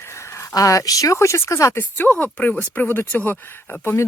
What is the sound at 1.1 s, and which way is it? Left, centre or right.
Speech, left.